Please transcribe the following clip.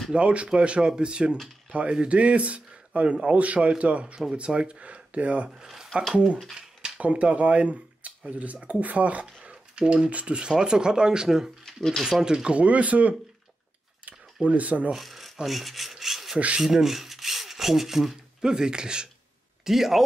Lautsprecher, bisschen paar LEDs, An- und Ausschalter, schon gezeigt. Der Akku kommt da rein, also das Akkufach. Und das Fahrzeug hat eigentlich eine interessante Größe und ist dann noch an verschiedenen Punkten beweglich. Die